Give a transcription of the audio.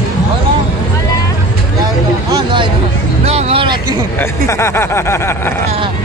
Hola. Hola. Ah, no, no. No, mejor aquí.